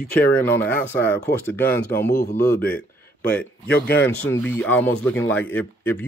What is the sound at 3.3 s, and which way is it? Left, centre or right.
Speech, left.